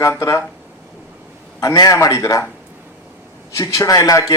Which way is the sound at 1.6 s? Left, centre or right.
Left.